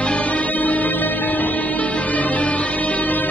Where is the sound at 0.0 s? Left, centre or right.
Left.